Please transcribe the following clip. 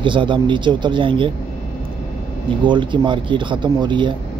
के साथ हम नीचे उतर जाएंगे। ये गोल्ड की मार्केट ख़त्म हो रही है।